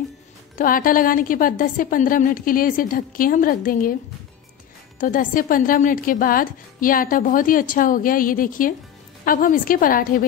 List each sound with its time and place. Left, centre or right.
0.6 s a woman's voice: left
5.0 s a woman's voice: left